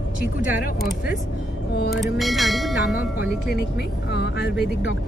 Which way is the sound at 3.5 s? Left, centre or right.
Left.